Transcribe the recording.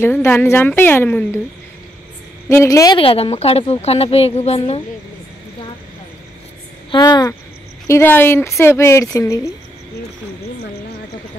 దాన్ని చంపేయాలి ముందు. దీనికి లేదు కదమ్మ కడుపు కన్నపేగు బంధం. ఇది ఇంతసేపు ఏడిచింది. ఇది. మళ్ళీ అదొకటి.